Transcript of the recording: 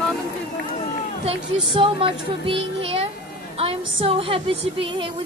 Thank you so much for being here. I am so happy to be here with